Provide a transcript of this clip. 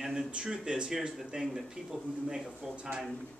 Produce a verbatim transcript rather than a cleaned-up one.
And the truth is, here's the thing, that people who do make a full-time